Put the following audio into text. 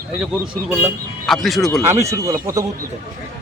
এই যে গরু শুরু করলাম। আপনি শুরু করলেন? আমি শুরু করলাম, প্রথম উদ্বোধন।